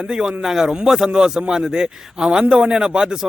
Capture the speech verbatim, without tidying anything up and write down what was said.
சந்தைக்கு வந்தாங்க. ரொம்ப சந்தோஷமா இருந்தது. அவன் வந்த உடனே என்னை பார்த்து.